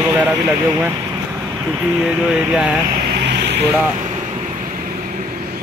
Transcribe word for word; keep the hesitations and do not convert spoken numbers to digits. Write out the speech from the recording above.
वगैरह भी लगे हुए हैं, क्योंकि ये जो एरिया है थोड़ा।